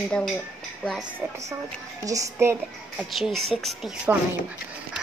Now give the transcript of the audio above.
In the last episode, we just did a 360 slime.